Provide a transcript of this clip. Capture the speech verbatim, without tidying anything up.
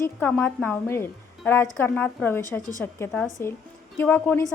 कामात नाव मिळेल. राजकारणात प्रवेशाची शक्यता असेल किंवा कोणी.